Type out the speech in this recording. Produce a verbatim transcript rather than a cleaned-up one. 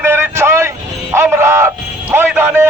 ইচ্ছায় আমরা ময়দানে।